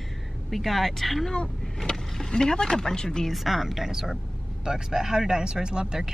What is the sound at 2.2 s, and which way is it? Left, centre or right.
Speech, left.